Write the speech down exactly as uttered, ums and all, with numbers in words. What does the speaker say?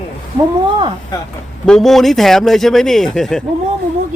มูมู หมูมูนี่แถมเลยใช่ไหมนี่ มูมูมูมู。